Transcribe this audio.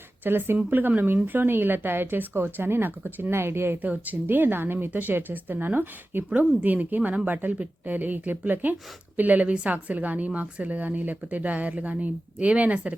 చాలా సింపుల్గా మనం ఇంట్లోనే ఇలా తయారు చేసుకోవచ్చు అని నాకు ఒక చిన్న ఐడియా అయితే వచ్చింది. దాన్ని మీతో షేర్ చేస్తున్నాను. ఇప్పుడు దీనికి మనం బట్టలు పెట్టే ఈ క్లిప్పులకి పిల్లలవి సాక్సులు కానీ, మాక్సులు కానీ, లేకపోతే డ్రాయర్లు కానీ ఏవైనా సరే.